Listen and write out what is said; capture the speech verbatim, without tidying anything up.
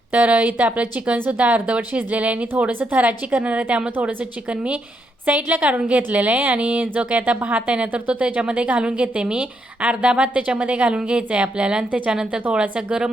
तर इथं आपलं चिकनसुद्धा अर्धवट शिजलेलं आहे आणि थोडंसं थराची करणार आहे, त्यामुळे थोडंसं चिकन मी साईडला काढून घेतलेलं आहे. आणि जो काही आता भात आहे ना, तर तो त्याच्यामध्ये घालून घेते मी. अर्धा भात त्याच्यामध्ये घालून घ्यायचा आहे आपल्याला. आणि त्याच्यानंतर थोडासा गरम.